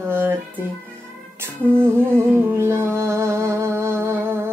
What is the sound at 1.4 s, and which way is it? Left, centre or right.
Music, right.